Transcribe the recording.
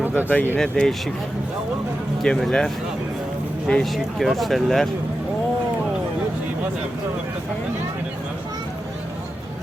Burada da yine değişik gemiler, değişik görseller.